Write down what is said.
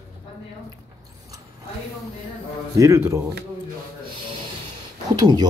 맞네요. 아이언맨은 예를 들어 보통.